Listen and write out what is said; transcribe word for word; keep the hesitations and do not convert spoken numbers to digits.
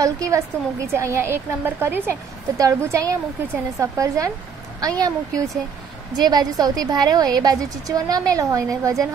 હલકી વસ્તુ મૂકી છે. અહીંયા એક નંબર કર્યું છે તો તરબૂચ અહીંયા મૂક્યું છે અને સફરજન અહીંયા મૂક્યું છે. જે બાજુ સૌથી ભારે હોય એ બાજુ ચીચવો નમેલો હોય ને વજન.